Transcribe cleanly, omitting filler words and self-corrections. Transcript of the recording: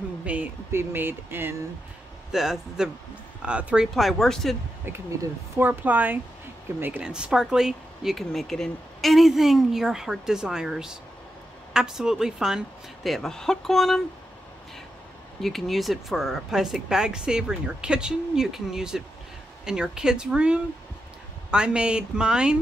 Can be made in the 3-ply worsted. It can be the 4-ply. You can make it in sparkly. You can make it in anything your heart desires. Absolutely fun. They have a hook on them. You can use it for a plastic bag saver in your kitchen. You can use it in your kids' room. I made mine.